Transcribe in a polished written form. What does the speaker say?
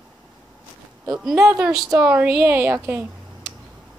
Nether star, yay, okay.